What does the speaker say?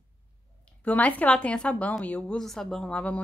Por mais que lá tenha sabão, e eu uso sabão, lavo a mão.